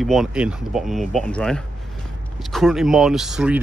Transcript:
One in the bottom of my bottom drain. It's currently -3.